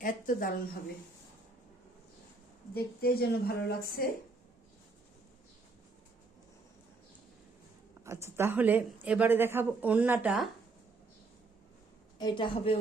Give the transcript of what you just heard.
এত দারুণ হবে, দেখতেই যেন ভালো লাগছে। আচ্ছা, তাহলে এবারে দেখাবো ওড়নাটা। এটা হবে।